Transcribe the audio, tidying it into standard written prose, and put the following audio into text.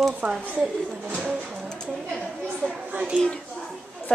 4, 5, 6, 7, 8, 9, 10, 11, 12, 13.